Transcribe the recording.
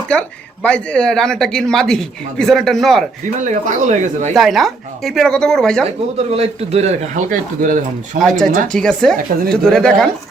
চমৎকার ভাই, রানারটা কি মাদি, পিছনেরটা নর। ডিমের লেগে পাগল হয়ে গেছে ভাই। তাই না? এই পেয়ারা কত বড় ভাইজান? কবুতর গুলো একটু ধরে রাখা, হালকা একটু ধরে দেখান। আচ্ছা আচ্ছা, ঠিক আছে, একটা জিনিস একটু ধরে দেখান।